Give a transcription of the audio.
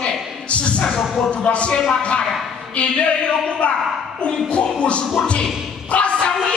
Sisazogoduka siye emakhaya, ile yokuba umkhumbuze ukuthi xa.